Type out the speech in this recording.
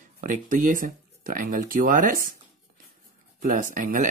और एक तो ये से, तो angle QRS plus angle।